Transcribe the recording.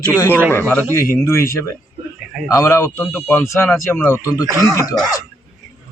ভারতীয় হিন্দু হিসেবে আমরা অত্যন্ত কনসার্ন আছি, আমরা অত্যন্ত চিন্তিত আছি।